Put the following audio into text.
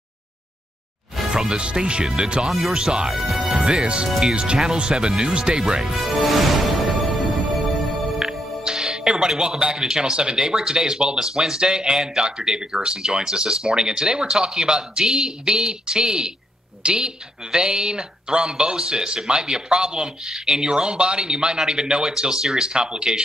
From the station that's on your side, this is Channel 7 News Daybreak. Hey everybody, welcome back into Channel 7 Daybreak. Today is Wellness Wednesday, and Dr. David Gerson joins us this morning. And today we're talking about DVT, deep vein thrombosis. It might be a problem in your own body, and you might not even know it till serious complications.